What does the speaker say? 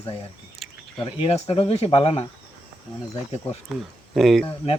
যায় আর কি। কারণ এই রাস্তাটা বেশি ভালো না, মানে যাইতে কষ্টই। এই।